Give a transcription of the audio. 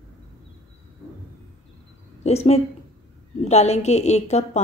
तो इसमें डालेंगे 1 कप।